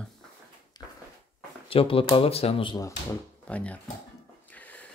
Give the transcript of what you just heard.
Теплые полы в санузлах, понятно.